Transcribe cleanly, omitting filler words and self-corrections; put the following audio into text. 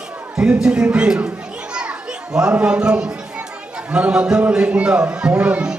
తీర్చిదిద్ది వారు మాత్రం మన మధ్యలో లేకుండా పోవడం.